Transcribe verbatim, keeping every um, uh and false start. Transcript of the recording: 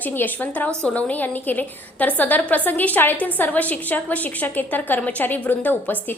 यशवंतराव सोनवणे यांनी केले. तर सदर प्रसंगी शाळेतील सर्व शिक्षक व शिक्षकेतर कर्मचारी वृंद उपस्थित.